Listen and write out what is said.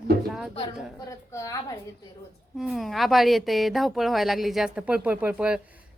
परत आभाळ येतोय रोज. आभाळ येते, धावपळ व्हायला लागली जास्त, पळपळ पळपळ.